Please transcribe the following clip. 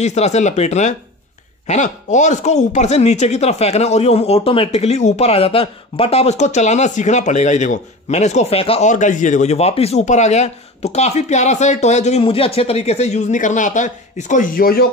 इस तरह से लपेटना है, है ना, और इसको ऊपर से नीचे की तरफ फेंकना है और ये ऑटोमेटिकली ऊपर आ जाता है। बट आप इसको चलाना सीखना पड़ेगा। ये देखो मैंने इसको फेंका और गाइस ये देखो ये वापस ऊपर आ गया है। तो काफी प्यारा सा ये टॉय है जो कि मुझे अच्छे तरीके से यूज नहीं करना आता है। इसको यो-यो।